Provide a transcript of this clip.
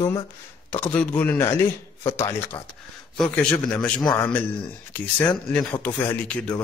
تقدروا تقولوا لنا عليه في التعليقات. درك جبنا مجموعة من الكيسان اللي نحطوا فيها liquide.